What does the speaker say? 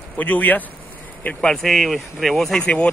o lluvias, el cual se rebosa y se bota.